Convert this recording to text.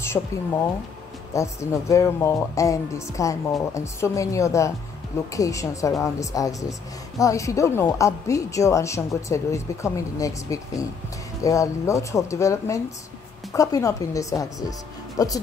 Shopping mall, that's the Novero Mall and the Sky Mall, and so many other locations around this axis. Now, if you don't know, Abijo and Sangotedo is becoming the next big thing. There are lots of developments cropping up in this axis. But